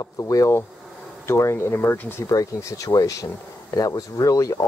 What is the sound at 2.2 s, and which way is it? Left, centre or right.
Speech, left.